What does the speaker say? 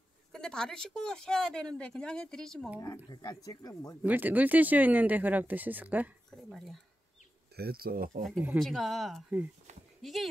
근데 발을 씻고 해야 되는데 그냥 해드리지 뭐. 그러니까 지금 뭐 물티슈 있는데 그락도 씻을까? 그래 말이야. 됐어. 발뒤꿈치가 이게.